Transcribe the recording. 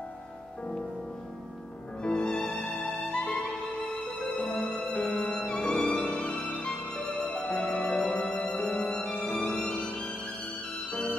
(no speech)